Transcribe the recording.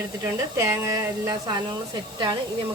എടുത്തിട്ടുണ്ട്. തേങ്ങ എല്ലാ സാധനങ്ങളും സെറ്റാണ്. ഇനി നമുക്ക്